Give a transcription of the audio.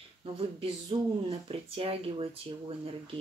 Но вы безумно притягиваете его энергию.